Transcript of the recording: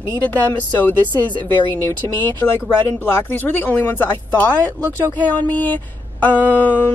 Needed them, so this is very new to me. They're like red and black. These were the only ones that I thought looked okay on me.